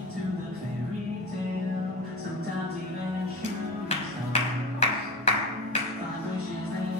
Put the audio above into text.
To the fairy tale, sometimes even shooting stars. Find wishes they.